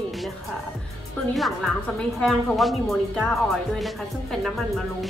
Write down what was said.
นะคะ ตัวนี้หลังล้างจะไม่แห้งเพราะว่ามี Moringa oil ด้วยนะคะ ซึ่งเป็นน้ำมันมะรุม